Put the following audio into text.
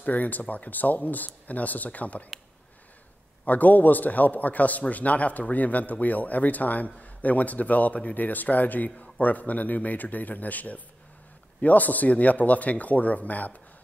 Experience of our consultants and us as a company. Our goal was to help our customers not have to reinvent the wheel every time they went to develop a new data strategy or implement a new major data initiative. You also see in the upper left-hand corner of the map